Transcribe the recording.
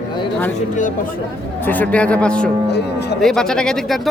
আর 66,500। এই বাচ্চাটাকে এদিক দেন তো।